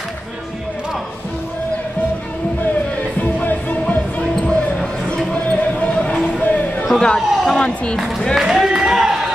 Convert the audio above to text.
Oh God, come on, T.